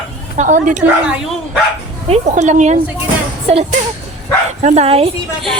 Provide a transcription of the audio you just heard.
Oo, dito lang. Tayo. Eh, okay lang yan. Sige na. Bye-bye.